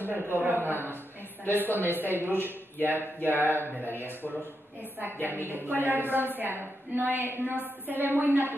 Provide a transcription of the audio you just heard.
Siempre me quedo rojo nada más. Exacto. Entonces con este airbrush ya me darías color. Exactamente. Color bronceado. No, se ve muy natural.